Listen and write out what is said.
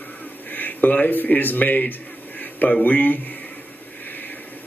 Life is made by we.